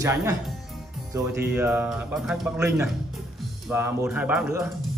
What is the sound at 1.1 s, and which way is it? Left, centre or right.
A man's voice, centre.